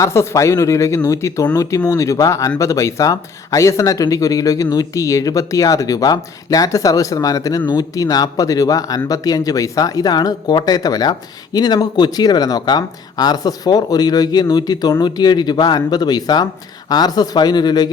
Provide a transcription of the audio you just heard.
RSS 5-ന് ഒരു കിലോയ്ക്ക് 193 രൂപ 50 പൈസ. ISNR 20-ക്ക് ഒരു കിലോയ്ക്ക് 176 രൂപ. ലാറ്റക്സ് 60 ശതമാനത്തിന് 140 രൂപ 55 പൈസ. ഇതാണ് കോട്ടയത്തെ വില. ഇനി നമുക്ക് കൊച്ചിയിലെ വില നോക്കാം. RSS 4 ഒരു കിലോയ്ക്ക് 197 രൂപ 50 പൈസ. RSS 5-ന് ഒരു കിലോയ്ക്ക്.